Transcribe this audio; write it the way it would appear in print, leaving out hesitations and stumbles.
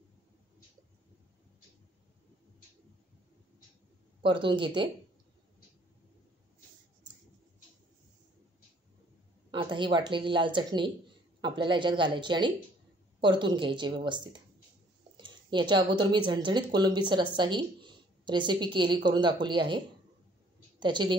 परतून घेते. आता ही वाटलेली लाल चटणी आपल्याला याच्यात घालायची आणि परतून घ्यायची व्यवस्थित. याच्या अगोदर मी झणझणीत कोलंबीचा रस्सा ही रेसिपी करून दाखवली आहे, त्याची लिंक.